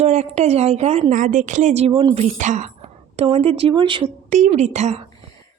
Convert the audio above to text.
একটা জায়গা না দেখলে জীবন বৃথা, তোমাদের জীবন সত্যিই বৃথা।